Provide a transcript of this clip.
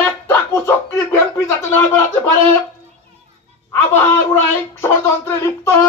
একটা কুচক্রী বিএনপি যাতে না বেড়াতে পারে, আবার ওরাই ষড়যন্ত্রে লিপ্ত।